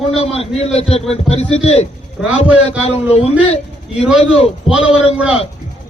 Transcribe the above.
మనకు నీళ్లు వచ్చేటువంటి పరిస్థితి రాబోయే కాలంలో ఉంది. ఈ రోజు పోలవరం కూడా.